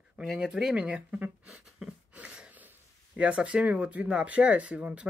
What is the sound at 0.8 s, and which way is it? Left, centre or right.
Speech, right.